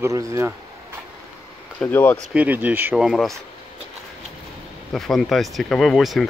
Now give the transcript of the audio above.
Друзья. Кадиллак спереди еще вам раз. Это фантастика. V8,